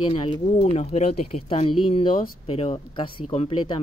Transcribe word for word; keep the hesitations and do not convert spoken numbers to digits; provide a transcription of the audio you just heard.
Tiene algunos brotes que están lindos, pero casi completamente.